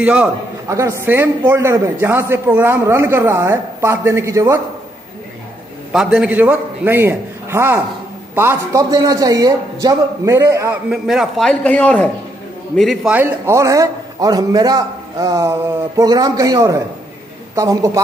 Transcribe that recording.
और अगर same folder में जहां से प्रोग्राम रन कर रहा है पाथ देने की जरूरत नहीं है। हाँ, पाथ तब देना चाहिए जब मेरा फाइल कहीं और है, मेरी फाइल और है और मेरा प्रोग्राम कहीं और है, तब हमको।